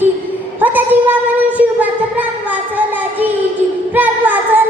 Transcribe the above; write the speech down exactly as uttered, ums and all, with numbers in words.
होता जीवा म्हणून शिवबाचा प्राण वाचला जी जी, प्राण वाचला.